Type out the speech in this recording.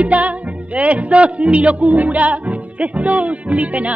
Que sos mi locura, que sos mi pena.